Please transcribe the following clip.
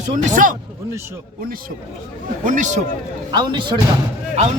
1900, 1900, 1900, 1900, আর 1900 টাকা, আর।